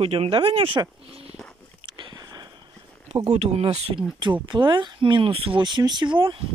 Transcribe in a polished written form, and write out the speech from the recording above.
Идем, да, Ванюша? Погода у нас сегодня теплая, минус 8 всего.